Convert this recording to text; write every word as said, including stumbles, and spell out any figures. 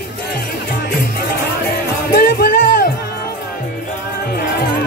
बोलो बोलो।